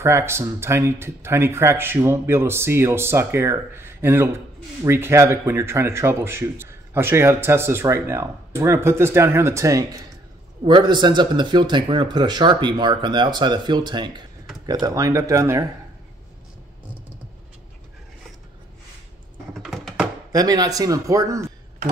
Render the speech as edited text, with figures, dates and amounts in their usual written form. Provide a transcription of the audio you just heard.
Cracks and tiny, tiny cracks you won't be able to see. It'll suck air and it'll wreak havoc when you're trying to troubleshoot. I'll show you how to test this right now. We're going to put this down here in the tank. Wherever this ends up in the fuel tank, we're going to put a Sharpie mark on the outside of the fuel tank. Got that lined up down there. That may not seem important.